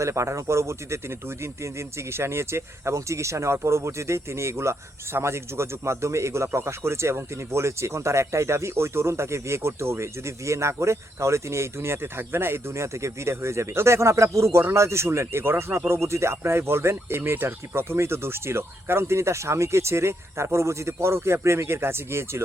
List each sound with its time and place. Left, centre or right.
0.0 s speech: right
2.1 s speech: right